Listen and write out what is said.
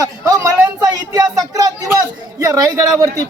अहो, मराठ्यांचा इतिहास 11 दिवस या रायगडावरती.